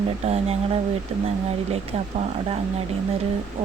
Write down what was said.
കേട്ടോ ഞങ്ങളുടെ വീട്ടിൽ നിന്ന് അങ്ങാടിയിലേക്ക്. അപ്പോൾ അവിടെ അങ്ങാടിയിൽ നിന്നൊരു.